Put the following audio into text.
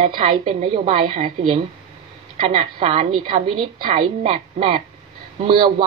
และใช้เป็นนโยบายหาเสียง ขณะศาลมีคำวินิจฉัยแมปเมื่อ